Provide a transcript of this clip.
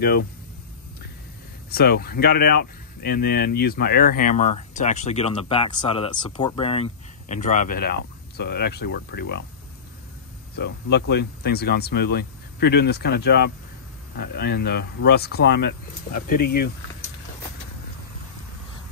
Go. So got it out and then used my air hammer to actually get on the back side of that support bearing and drive it out. So it actually worked pretty well. So luckily things have gone smoothly. If you're doing this kind of job in the rust climate, I pity you.